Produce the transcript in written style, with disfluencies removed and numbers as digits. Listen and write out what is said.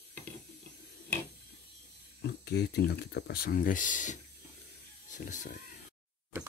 Oke, tinggal kita pasang guys. Selesai.